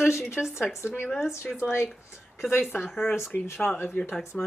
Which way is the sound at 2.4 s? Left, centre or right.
Left.